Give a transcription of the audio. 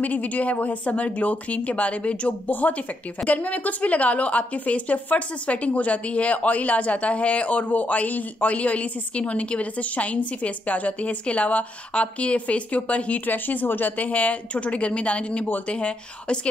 मेरी वीडियो है वो है summer glow cream के बारे में, जो बहुत इफेक्टिव है। गर्मियों में कुछ भी लगा लो, आपके फेस पे फट से स्वेटिंग हो जाती है, ऑयल आ जाता है और वो ऑयली सी स्किन होने की वजह से शाइन सी फेस पे आ जाती है। इसके अलावा आपके फेस के ऊपर हीट रैशेज हो जाते हैं, छोटे छोटे गर्मी दाने जिन्हें बोलते हैं। और इसके